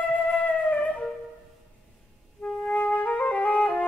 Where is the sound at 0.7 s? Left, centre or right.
Left.